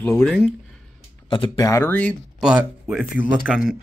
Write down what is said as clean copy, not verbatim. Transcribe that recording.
Loading of the battery, but if you look on